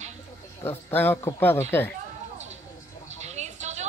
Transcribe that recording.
¿Están ocupados qué?